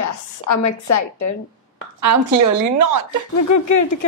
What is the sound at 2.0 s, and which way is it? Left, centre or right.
A woman's voice, right.